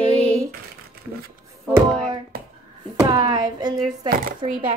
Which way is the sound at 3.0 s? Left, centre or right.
Centre.